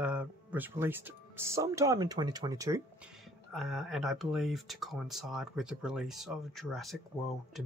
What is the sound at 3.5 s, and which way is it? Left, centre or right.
Speech, centre.